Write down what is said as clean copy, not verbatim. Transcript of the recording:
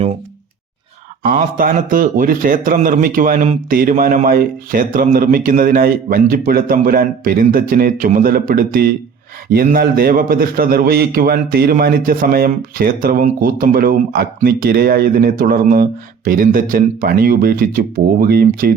ആ സ്ഥാനത്ത് ഒരു ക്ഷേത്രം നിർമ്മിക്കുവാനും തീരുമാനമായി. ക്ഷേത്രം നിർമ്മിക്കുന്നതിനായി വഞ്ചിപ്പുഴ തമ്പുരാൻ പെരുന്തച്ചനെ ചുമതലപ്പെടുത്തി. എന്നാൽ ദേവപ്രതിഷ്ഠ നിർവഹിക്കുവാൻ തീരുമാനിച്ച സമയം ക്ഷേത്രവും കൂത്തമ്പലവും അഗ്നിക്കിരയായതിനെ തുടർന്ന് പെരുന്തച്ചൻ പണിയുപേക്ഷിച്ച് പോവുകയും ചെയ്തു.